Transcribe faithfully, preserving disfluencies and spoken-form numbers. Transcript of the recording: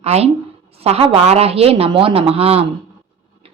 ఐం సహ వారాహ్యై నమో నమః.